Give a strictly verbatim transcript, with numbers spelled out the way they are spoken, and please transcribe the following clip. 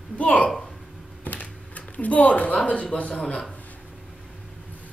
Bol. Bol, ama ji ko sa hona.